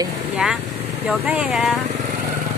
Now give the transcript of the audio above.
Dạ, rồi cái.